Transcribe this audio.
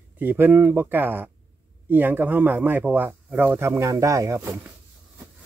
ที่เพิ่นบ่กล้าอิหยังกับเฮามากมาย เพราะว่าเราทำงานได้ครับผม